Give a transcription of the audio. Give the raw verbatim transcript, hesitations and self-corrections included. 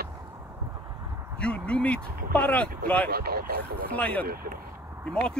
You noem dit paragliding. Jy maak.